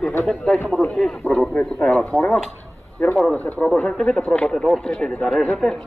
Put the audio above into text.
Ne znam, daj samo da si prvo taj alat, molim vas, jer mora da se proba, želite vi da probate da oštrite ili da režete.